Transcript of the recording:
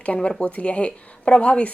टक्क्यांवर पोहोचली आहे. प्रभावी.